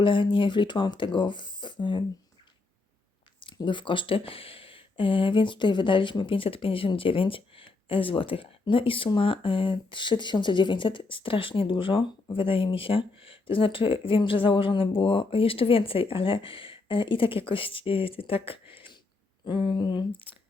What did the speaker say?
Nie wliczyłam w tego jakby w koszty, więc tutaj wydaliśmy 559 zł. No i suma 3900, strasznie dużo, wydaje mi się. To znaczy wiem, że założone było jeszcze więcej, ale i tak jakoś tak.